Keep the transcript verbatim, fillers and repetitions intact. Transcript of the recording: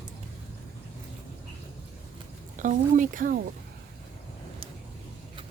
เอาไม่เข้า